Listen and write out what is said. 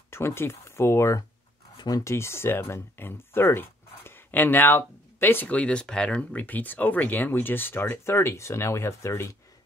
24, 27, and 30. And now, basically, this pattern repeats over again. We just start at 30. So now we have 30